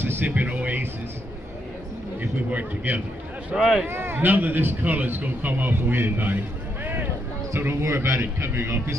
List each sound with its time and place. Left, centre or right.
0.0 s speech: right
2.5 s a man's voice: right
3.5 s speech: centre
3.8 s a man's voice: right